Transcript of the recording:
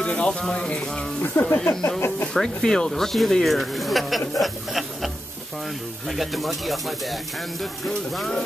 It off my age. Craig Field, Rookie of the Year. I got the monkey off my back.